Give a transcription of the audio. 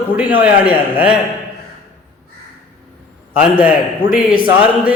குடிநோயாளி அல்ல, அந்த குடி சார்ந்து.